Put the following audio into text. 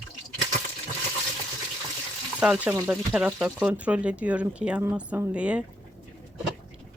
Salçamı da bir tarafta kontrol ediyorum ki yanmasın diye.